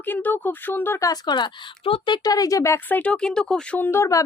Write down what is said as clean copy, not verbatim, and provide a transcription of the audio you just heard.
কিন্তু খুব সুন্দর কাজ করা। প্রত্যেকটার এই যে ব্যাক সাইডেও কিন্তু খুব সুন্দরভাবে।